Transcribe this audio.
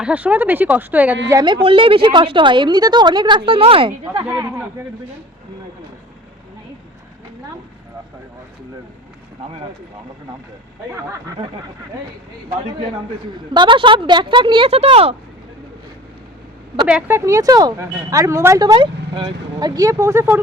আসার সময় তো বেশি কষ্ট হয়ে গেছে, জ্যামে পড়লেই বেশি কষ্ট হয়, এমনিতে তো অনেক রাস্তা নয়। বাবা সব ব্যাগ ফ্যাগ নিয়েছো তো? ব্যাগ ফ্যাগ নিয়েছো? আর মোবাইল টোবাইল? আর গিয়ে পৌঁছে ফোন।